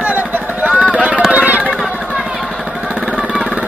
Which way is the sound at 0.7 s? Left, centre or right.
Right.